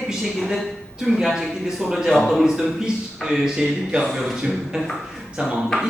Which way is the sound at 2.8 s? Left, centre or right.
Centre.